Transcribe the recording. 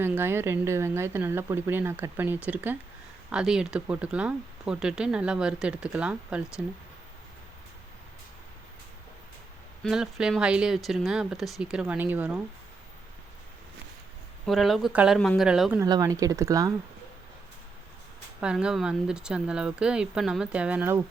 வெங்காயம் 2 வெங்காயத்தை நல்லா பொடி பொடியாக நான் கட் பண்ணி வச்சுருக்கேன். அதையும் எடுத்து போட்டுக்கலாம். போட்டுட்டு நல்லா வறுத்து எடுத்துக்கலாம் பளிச்சுன்னு. நல்லா ஃப்ளேம் ஹைலே வச்சுருங்க, அப்போ தான் சீக்கிரம் வணங்கி வரும். ஓரளவுக்கு கலர் மங்குற அளவுக்கு நல்லா வணக்கி எடுத்துக்கலாம். பாருங்கள், வந்துடுச்சு அந்த அளவுக்கு. இப்போ நம்ம தேவையான அளவு.